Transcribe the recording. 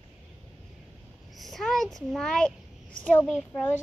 Sides might still be frozen.